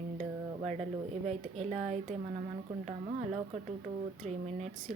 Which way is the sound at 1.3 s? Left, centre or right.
Right.